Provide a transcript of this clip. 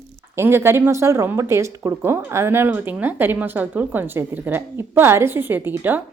எங்கள் கறி மசால் ரொம்ப டேஸ்ட் கொடுக்கும். அதனால் பார்த்திங்கன்னா கறி மசால் தூள் கொஞ்சம் சேர்த்திருக்கிறேன். இப்போ அரிசி சேர்த்திக்கிட்டோம்.